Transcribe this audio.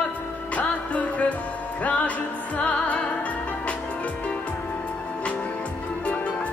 А только кажется.